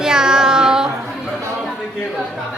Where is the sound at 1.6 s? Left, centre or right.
Centre.